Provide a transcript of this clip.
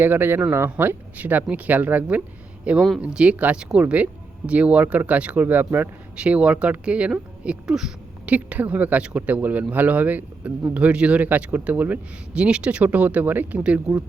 জায়গাটা যেন না হয় সেটা আপনি খেয়াল রাখবেন এবং যে কাজ করবে, যে ওয়ার্কার কাজ করবে আপনার, সেই ওয়ার্কারকে যেন একটু ঠিকঠাকভাবে কাজ করতে বলবেন, ভালোভাবে ধৈর্য ধরে কাজ করতে বলবেন। জিনিসটা ছোটো হতে পারে, কিন্তু এর গুরুত্ব।